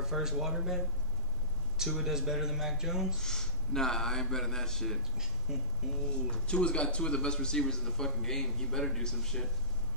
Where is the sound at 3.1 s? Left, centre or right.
Centre.